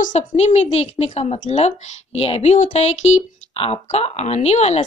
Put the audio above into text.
सपने में देखने का मतलब यह भी होता है कि आपका आने वाला।